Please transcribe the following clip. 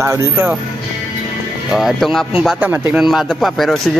Tao dito. Oh, ito nga pong bata, matignan mata pa, pero sige.